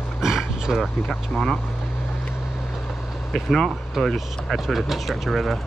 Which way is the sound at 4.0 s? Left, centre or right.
Centre.